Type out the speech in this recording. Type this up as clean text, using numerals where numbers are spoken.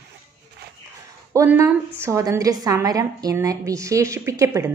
ഒന്നാം സ്വാതന്ത്ര്യ സമരം എന്ന് വിശേഷിപ്പിക്കപ്പെടുന്നത്.